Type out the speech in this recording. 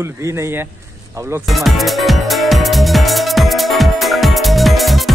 भी नहीं है। अब लोग समझते।